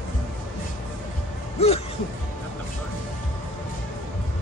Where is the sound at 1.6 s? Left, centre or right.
Centre.